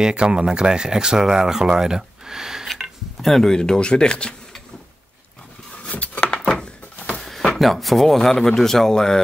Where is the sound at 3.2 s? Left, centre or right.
Centre.